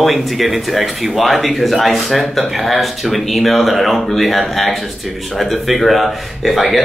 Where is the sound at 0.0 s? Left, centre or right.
Centre.